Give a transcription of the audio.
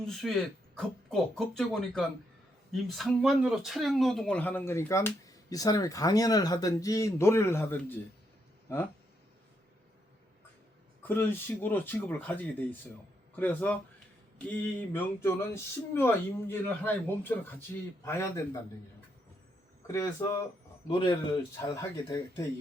임수의 겁고 겁재고니까 이 상관으로 체력노동을 하는 거니까 이 사람이 강연을 하든지 노래를 하든지 그런 식으로 직업을 가지게 돼 있어요. 그래서 이 명조는 신묘와 임진을 하나의 몸처럼 같이 봐야 된다는 얘기예요. 그래서 노래를 잘 하게 돼.